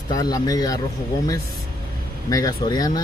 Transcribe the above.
Está la Mega Rojo Gómez, Mega Soriana.